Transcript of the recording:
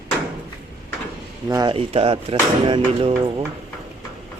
Naitaatras na niloko.